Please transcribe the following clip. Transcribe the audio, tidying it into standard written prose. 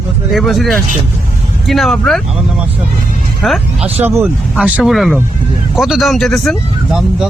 এই বছরই আসছেন। কি নাম আপনার? আমার নাম আশরাফুল। হ্যাঁ, আশরাফুল। আশরাফুল আলম। কত দাম চাইতেছেন? দাম।